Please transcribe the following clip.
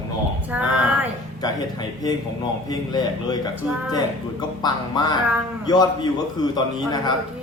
น้อง ใช่ กะเฮ็ดให้เพลงของน้องเพลงแรกเลยก็คือ ใช่ แจ้งเกิดก็ปังมาก ปัง ยอดวิวก็คือตอนนี้นะครับ ตอนอยู่ที่